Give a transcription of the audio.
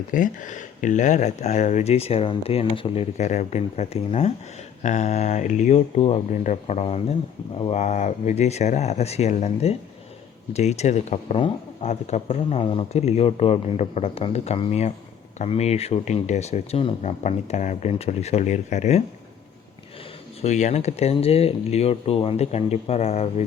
இல்லை விஜய் சார் வந்து என்ன சொல்லியிருக்காரு அப்படின்னு பார்த்தீங்கன்னா, லியோ 2 அப்படின்ற படம் வந்து விஜய் சார் அரசியல்லேருந்து ஜெயித்ததுக்கப்புறம் அதுக்கப்புறம் நான் உனக்கு லியோ 2 அப்படின்ற படத்தை வந்து கம்மி ஷூட்டிங் டேஸ் வச்சு உனக்கு நான் பண்ணித்தரேன் அப்படின்னு சொல்லியிருக்காரு. ஸோ எனக்கு தெரிஞ்சு லியோ 2 வந்து கண்டிப்பாக.